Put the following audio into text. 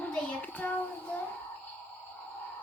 Burada yakıt aldı.